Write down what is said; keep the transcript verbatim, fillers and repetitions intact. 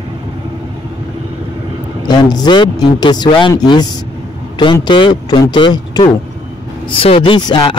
And Z in case one is twenty twenty-two. So these are